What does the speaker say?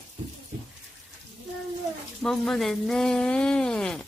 뭐뭐 냈네.